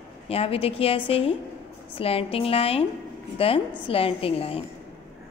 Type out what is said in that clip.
यहाँ भी देखिए ऐसे ही slanting line then slanting line.